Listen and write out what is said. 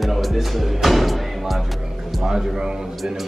You know, this is the main laundry room, because laundry room, vending.